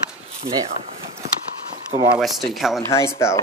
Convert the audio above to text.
Now, for my Western Calenhas bell.